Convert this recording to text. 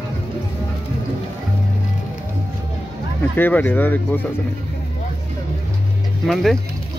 Aquí hay variedad de cosas, amigos. ¿Mande?